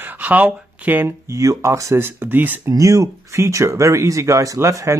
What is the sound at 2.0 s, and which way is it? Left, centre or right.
Speech, right.